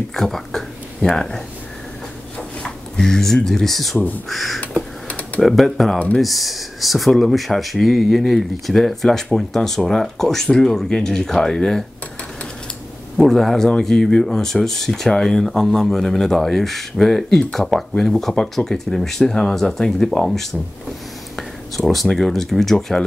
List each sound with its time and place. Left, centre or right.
0.1 s speech: centre
2.6 s speech: centre
5.0 s computer keyboard: left
5.4 s speech: centre
13.2 s speech: centre